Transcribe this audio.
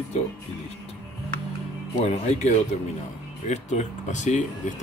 Y listo. Bueno, ahí quedó terminado. Esto es así, de esta.